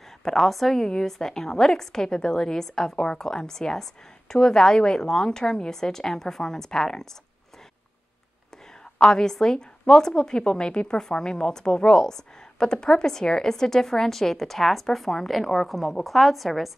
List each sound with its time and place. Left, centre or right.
0.2 s a woman's voice: centre
8.9 s a woman's voice: centre